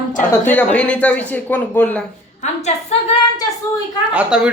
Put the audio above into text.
आता तुझ्या बहिणीचा विषय कोण बोलला? आमच्या सगळ्यांच्या सोयी का? आता.